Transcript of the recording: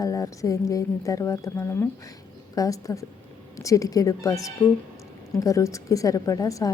Colour change అయిన తర్వాత మనము కాస్త చిటికెడు పసుపు, ఇంకా రుచికి సరిపడా సాల్ట్.